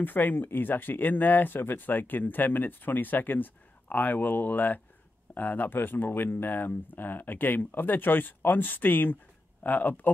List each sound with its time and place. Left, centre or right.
0.0 s speech: left